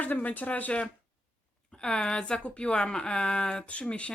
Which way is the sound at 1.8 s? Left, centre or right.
Centre.